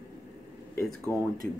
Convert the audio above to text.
It's going to